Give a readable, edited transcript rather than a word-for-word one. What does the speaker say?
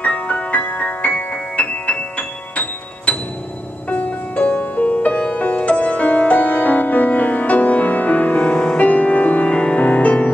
(no speech)